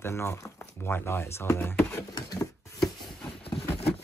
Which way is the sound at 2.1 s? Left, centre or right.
Left.